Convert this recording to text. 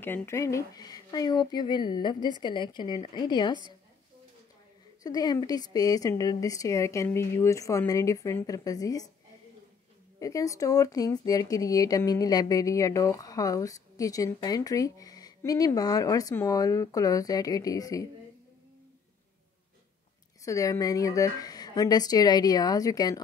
And trendy. I hope you will love this collection and ideas. So the empty space under the stair can be used for many different purposes. You can store things there, create a mini library, a dog house, kitchen pantry, mini bar or small closet, etc. So there are many other understair ideas you can